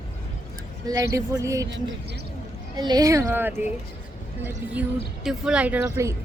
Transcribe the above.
നല്ല അടിപൊളിയായിട്ടുണ്ട് അല്ലേ? ആ അതെ, നല്ല ബ്യൂട്ടിഫുൾ ആയിട്ടുള്ള.